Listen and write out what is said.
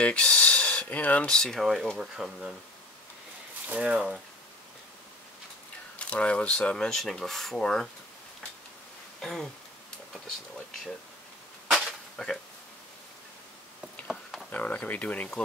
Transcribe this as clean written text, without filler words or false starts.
And see how I overcome them. Now, what I was mentioning before, I put this in the light kit. Okay. Now we're not going to be doing any glow.